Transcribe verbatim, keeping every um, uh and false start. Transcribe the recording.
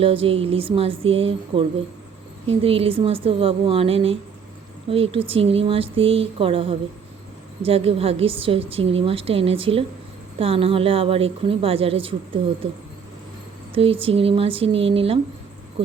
যে ইলিশ মাছ দিয়ে করবে, কিন্তু ইলিশ মাছ তো বাবু আনেনি, ওই একটু চিংড়ি মাছ দিয়েই করা হবে। যাকে ভাগ্যিস চিংড়ি মাছটা এনেছিল, তা না হলে আবার এক্ষুনি বাজারে ছুটতে হতো। তো এই চিংড়ি মাছই নিয়ে নিলাম।